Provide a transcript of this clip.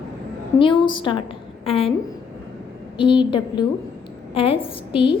New Start, NEWSTART।